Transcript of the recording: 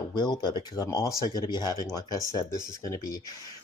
Will, though, because I'm also going to be having, like I said, this is going to be